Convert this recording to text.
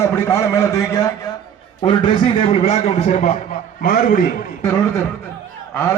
அப்படி காலை மேல தூக்க ஒரு ட்ரெஸ்ஸிங் டேபிள் விழா கமிட்டி சிறப்பா. மாறுபடி ஒருத்தர்.